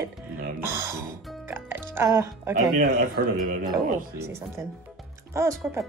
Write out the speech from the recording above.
No, I've never seen it. Gosh. Okay. I mean, I've heard of it, but I've never watched it. I see something. Oh, square.